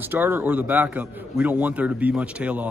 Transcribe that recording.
Starter or the backup, we don't want there to be much tail off.